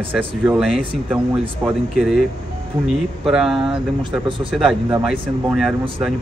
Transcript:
Excesso de violência, então eles podem querer punir para demonstrar para a sociedade, ainda mais sendo Balneário uma cidade.